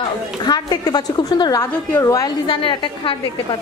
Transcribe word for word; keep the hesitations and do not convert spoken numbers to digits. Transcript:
খাট দেখতে পাচ্ছি, খুব সুন্দর রাজকীয় রয়্যাল ডিজাইনের একটা খাট দেখতে পাচ্ছি।